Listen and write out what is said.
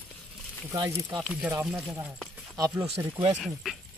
तो गाइस ये काफ़ी डरावना जगह है, आप लोग से रिक्वेस्ट है।